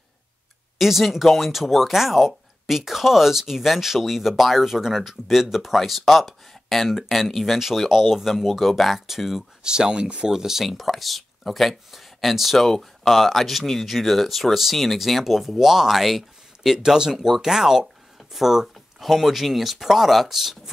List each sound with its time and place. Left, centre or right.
0.7 s speech: centre
9.6 s speech: centre
10.3 s speech: centre
10.7 s speech: centre